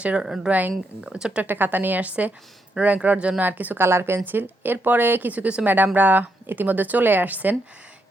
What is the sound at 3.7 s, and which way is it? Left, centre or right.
Speech, right.